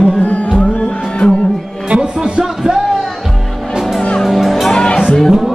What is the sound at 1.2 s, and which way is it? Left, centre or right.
Music, left.